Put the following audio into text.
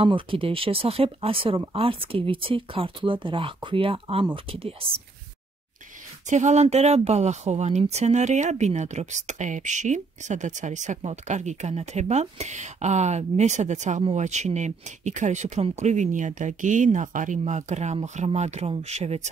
ამ ორქიდეის შესახებ, ასე რომ არც კი ვიცი ქართულად რა ჰქვია ამ ორქიდეას. ცეფალანტერა ბალახოვანი მცენარეა, ბინადრობს ტყეებში, სადაც არის საკმაოდ კარგი განათება. მე სადაც აღმოვაჩინე, იქ არის უფრო მკვრივი ნიადაგი, ნაყარი, მაგრამ ღრმად რომ.